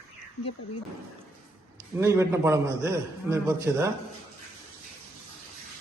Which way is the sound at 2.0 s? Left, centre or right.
Centre.